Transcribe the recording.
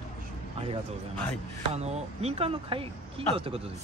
ありがとうございます。はい。民間の企業ということです。